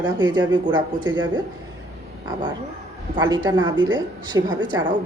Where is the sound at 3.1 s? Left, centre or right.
Centre.